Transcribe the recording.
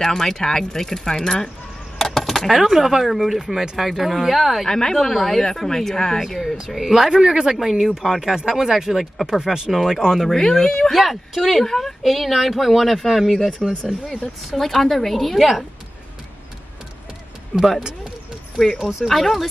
Down my tag, they could find that. I don't know if I removed it from my tagged or not. Yeah, I might want to remove that from my tag. Is yours, right? Live from New York is like my new podcast. That one's actually like a professional, like on the radio. Really? Yeah, tune in. 89.1 FM. You guys can listen. Wait, that's so like on the radio? Yeah. But wait, also I don't listen.